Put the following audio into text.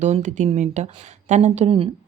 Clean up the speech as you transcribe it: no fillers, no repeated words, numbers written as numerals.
2 ते 3 मिनटं. त्यानंतरून.